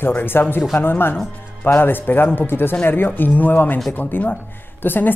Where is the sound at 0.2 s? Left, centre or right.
Left.